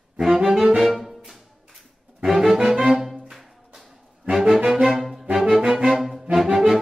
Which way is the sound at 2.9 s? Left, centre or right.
Centre.